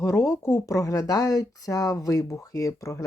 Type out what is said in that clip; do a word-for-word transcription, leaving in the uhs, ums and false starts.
Року проглядаються вибухи, проглядаються.